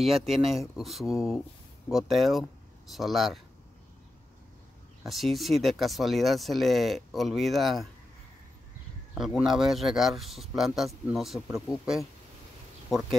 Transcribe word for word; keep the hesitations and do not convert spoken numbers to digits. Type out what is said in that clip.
Ya tiene su goteo solar. Así, si de casualidad se le olvida alguna vez regar sus plantas, no se preocupe, porque